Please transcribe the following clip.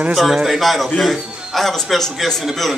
Thursday night, okay? Beautiful. I have a special guest in the building.